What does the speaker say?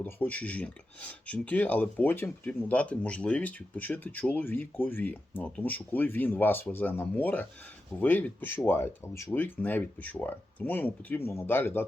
Куди хоче жінка. Жінки, але потім потрібно дати можливість відпочити чоловікові. Ну, тому що коли він вас везе на море, ви відпочиваєте, але чоловік не відпочиває. Тому йому потрібно надалі дати.